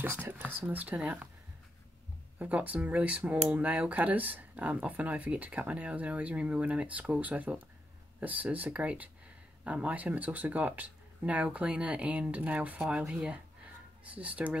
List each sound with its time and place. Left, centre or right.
0.0 s speech: right
0.6 s speech: right
2.3 s speech: right
13.0 s speech: centre
14.1 s speech: right